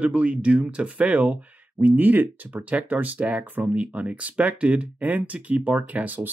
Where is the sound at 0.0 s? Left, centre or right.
Right.